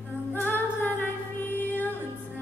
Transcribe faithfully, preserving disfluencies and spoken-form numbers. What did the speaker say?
The love that I feel inside.